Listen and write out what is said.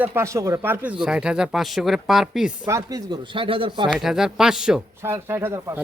500 করে per piece গরু। 60,500 করে per piece. Per piece গরু 60,500। 60,500। 60,500।